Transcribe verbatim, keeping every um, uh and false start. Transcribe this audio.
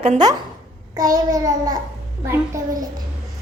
ಕಂದ? ಕೈ ಬೀಳಲ್ಲ, ಬಟ್ಟೆ ಬೀಳುತ್ತೆ.